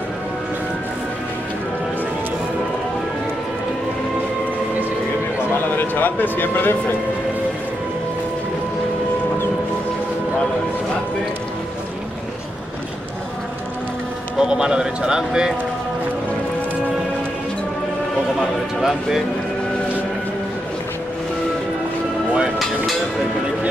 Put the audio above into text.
Más la derecha adelante, siempre de frente. Más la derecha adelante. Un poco más la derecha adelante. Un poco más la derecha adelante. Bueno, siempre de frente. La izquierda.